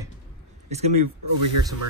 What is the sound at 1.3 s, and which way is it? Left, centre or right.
Speech, right.